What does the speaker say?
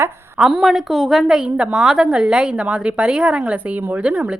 அம்மனுக்கு உகந்த இந்த மாதங்களில் இந்த மாதிரி பரிகாரங்களை செய்யும்பொழுது நம்மளுக்கு